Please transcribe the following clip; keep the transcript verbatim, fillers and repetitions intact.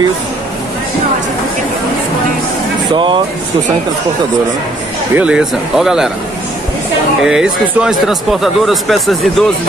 Só excursão e transportadora, né? Beleza. Ó, galera. É, excursões transportadoras, peças de doze.